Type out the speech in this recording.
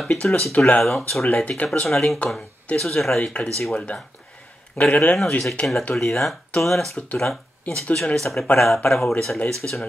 Capítulo titulado sobre la ética personal en contextos de radical desigualdad. Gargarella nos dice que en la actualidad toda la estructura institucional está preparada para favorecer la discreción.